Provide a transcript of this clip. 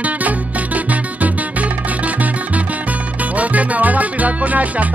Es que me vas a pisar con la chata.